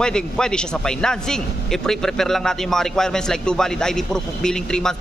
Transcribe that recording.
Pwedeng pwede siya sa financing. I-pre-prepare lang natin yung mga requirements like 2 valid ID, proof of billing, 3 months.